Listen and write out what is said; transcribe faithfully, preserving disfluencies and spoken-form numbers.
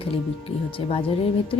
খালি বিক্রি হচ্ছে বাজারের ভেতরে।